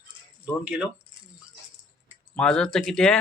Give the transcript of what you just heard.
2 kilo. माझं तर किती आहे?